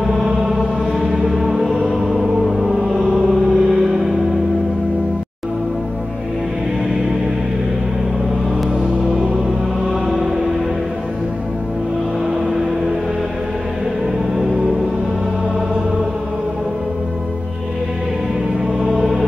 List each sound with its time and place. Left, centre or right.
0.9 s music: right
1.3 s music: centre
3.1 s music: centre
12.3 s a sound: centre
14.3 s music: centre